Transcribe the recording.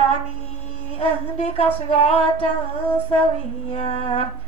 أهدك صراطا سويا.